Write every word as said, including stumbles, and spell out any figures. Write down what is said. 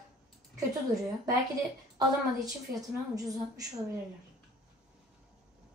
Kötü duruyor. Belki de alamadığı için fiyatını ucuzlatmış olabilirler.